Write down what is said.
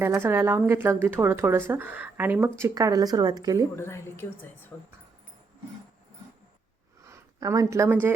त्याला सगळ्या लावून घेतलं अगदी थोडं थोडंसं आणि मग चीक काढायला सुरुवात केली. थोडं राहिले किवचायचं फक्त. म्हटलं म्हणजे.